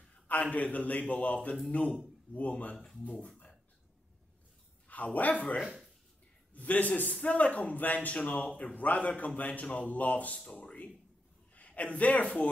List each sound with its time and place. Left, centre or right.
0.3 s a man's voice: left
3.1 s speech: left
4.8 s speech: left
5.6 s speech: centre
6.5 s a man's voice: left
10.6 s a sound: left
11.5 s a man's voice: left